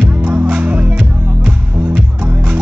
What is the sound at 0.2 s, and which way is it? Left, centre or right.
Music, right.